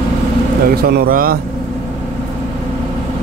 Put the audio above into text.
여기서 놀아.